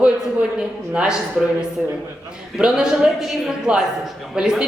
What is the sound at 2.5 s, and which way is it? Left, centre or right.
A man's voice, centre.